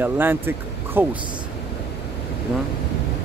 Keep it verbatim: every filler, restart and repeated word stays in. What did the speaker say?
Atlantic coast, you know.